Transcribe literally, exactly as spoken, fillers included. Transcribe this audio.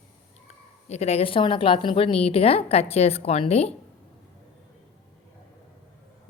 ఇక్కడ ఎగస్ట్రా ఉన్న క్లాత్ని కూడా నీట్గా కట్ చేసుకోండి.